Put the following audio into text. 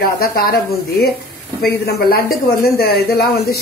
அதான் கார பூந்தி. இப்போ இது நம்ம லட்டுக்கு வந்து இந்த இதெல்லாம் வந்து.